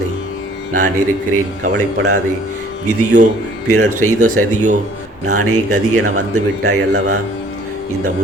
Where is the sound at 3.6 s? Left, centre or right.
Right.